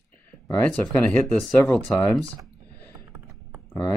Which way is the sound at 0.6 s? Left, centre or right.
Centre.